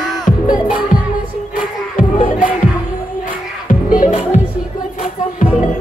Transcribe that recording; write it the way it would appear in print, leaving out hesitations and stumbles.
แต่เธอมาฉันก็จะกลัวได้ดี ไม่รู้ไม่ชี้ว่าเธอจะให้